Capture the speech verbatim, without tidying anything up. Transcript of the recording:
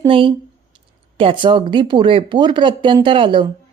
नाही. त्याचं अगदी पुरेपूर प्रत्यंतर आलं.